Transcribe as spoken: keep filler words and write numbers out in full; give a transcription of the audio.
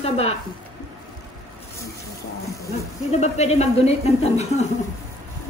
Taba. Sino ba pwede mag-donate ng taba?